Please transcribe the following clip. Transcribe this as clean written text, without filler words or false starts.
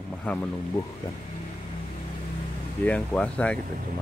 Maha menumbuhkan. Dia yang kuasa gitu. Cuma.